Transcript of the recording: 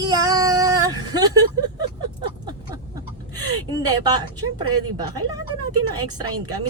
Yeah! Hindi, pa, syempre, di ba? Kailangan na natin ng extra income.